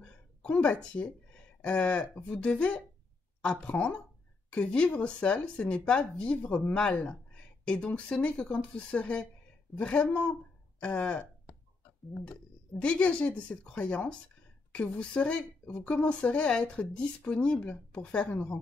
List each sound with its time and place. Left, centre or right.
0.0 s a sound: centre
1.6 s speech: centre
12.3 s speech: centre